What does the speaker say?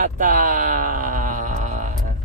Giornata!